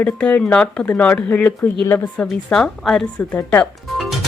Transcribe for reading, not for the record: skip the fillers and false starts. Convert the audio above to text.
அடுத்த 40 நாடுகளுக்கு இலவச விசா அரசு திட்டம்.